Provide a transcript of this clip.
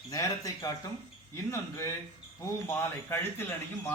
நேரத்தை காட்டும். இன்னொன்று பூ மாலை, கழுத்தில் அணியும்.